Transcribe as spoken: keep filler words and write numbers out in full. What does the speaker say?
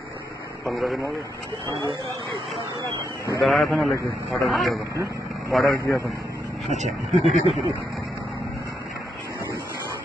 पंद्रह दिन हो गए। इधर आया था ना लेके, ऑर्डर किया था, ऑर्डर किया था। अच्छा।